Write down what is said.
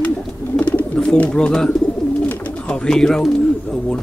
The full brother of Hero, who won